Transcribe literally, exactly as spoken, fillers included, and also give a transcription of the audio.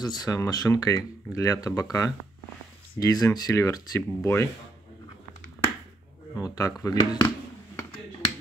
Машинкой для табака Giesen Silver Tip Boy. Вот так выглядит.